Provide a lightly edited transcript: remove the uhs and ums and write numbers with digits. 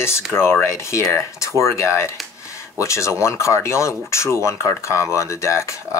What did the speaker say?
This girl right here, Tour Guide, which is a one card, the only true one card combo in the deck.